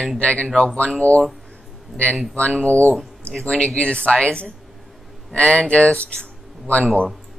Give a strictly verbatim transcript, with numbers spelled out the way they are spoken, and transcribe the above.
And drag and drop one more, then one more. It's going to increase the size, and just one more.